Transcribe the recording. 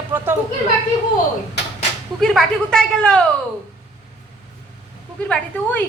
প্রথম কুকির বাটি কই? কুকির বাটি কোথায় গেল? কুকির বাটি তো ওই।